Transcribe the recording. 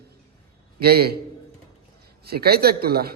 घे घे. शिकायचं आहे का तुला?